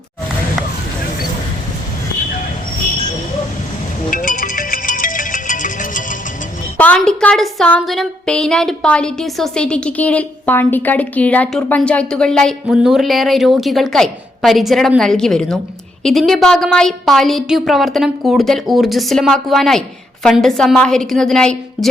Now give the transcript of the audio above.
Pandikkad Santhwanam pain and palliative സൊസൈറ്റിക്ക് കീഴിൽ പാണ്ടിക്കാട്, കീഴാറ്റൂർ പഞ്ചായത്തുകളിലായി 300-ലേറെ രോഗികൾക്കായി പരിചരണം നൽകി വരുന്നു. ഇതിന്റെ ഭാഗമായി പാലിയേറ്റീവ് പ്രവർത്തനം കൂടുതൽ ഊർജ്ജസ്വലമാക്കുവാനായി ഫണ്ട് സമാഹരിക്കുന്നതിനായി.